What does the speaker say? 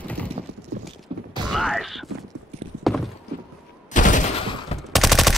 Nice.